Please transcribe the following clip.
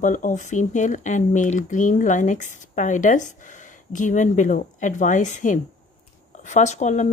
Of female and male green Lynx spiders given below. Advise him. First column.